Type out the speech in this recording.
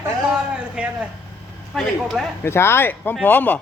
ตรงคอเลยแขนเลย ไม่จะกบแล้ว ไม่ใช่ พร้อมๆบ่